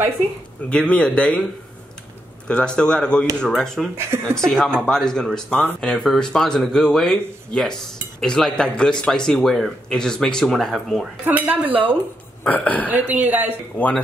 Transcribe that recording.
Spicy? Give me a day, because I still got to go use the restroom and see how my body's going to respond. And if it responds in a good way, yes. It's like that good spicy where it just makes you want to have more. Comment down below anything you guys want to